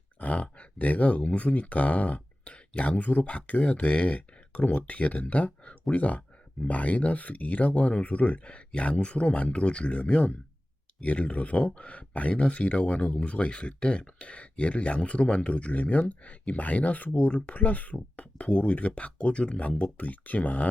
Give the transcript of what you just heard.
아, 내가 음수니까 양수로 바뀌어야 돼. 그럼 어떻게 해야 된다? 우리가 마이너스 2라고 하는 수를 양수로 만들어 주려면, 예를 들어서 마이너스 2라고 하는 음수가 있을 때 얘를 양수로 만들어 주려면 이 마이너스 부호를 플러스 부호로 이렇게 바꿔주는 방법도 있지만,